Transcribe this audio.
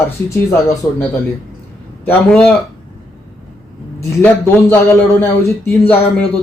बार्शीची जागा सोडण्यात आली. त्यामुळं जिल्ह्यात 2 जागा लढवण्याऐवजी 3 जागा मिळत होत्या.